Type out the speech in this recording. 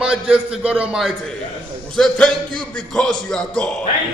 Majesty God Almighty. We say thank you because you are God.